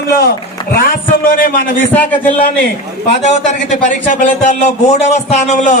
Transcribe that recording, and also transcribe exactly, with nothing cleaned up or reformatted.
రాష్ట్రంలోనే మన విశాఖ జిల్లాని పదవ తరగతి పరీక్షా ఫలితాల్లో మూడవ స్థానంలో.